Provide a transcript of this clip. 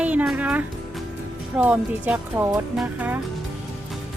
นะคะ พร้อมที่จะโครดนะคะ